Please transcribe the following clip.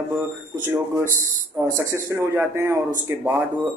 कुछ लोग सक्सेसफुल हो जाते हैं और उसके बाद।